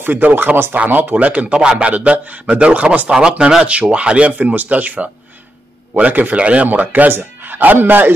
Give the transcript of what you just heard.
اداله 5 طعنات، ولكن طبعا بعد ده ما اداله 5 طعنات ما ماتش، هو حاليا في المستشفى ولكن في العناية المركزة. اما.